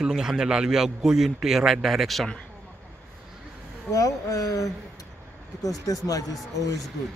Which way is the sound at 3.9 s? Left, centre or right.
Left.